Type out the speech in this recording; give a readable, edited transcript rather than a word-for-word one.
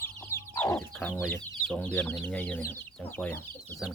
จะค้างไว้จัก2 เดือนให้มันใหญ่อยู่นี่ครับจังปล่อยครับซั่น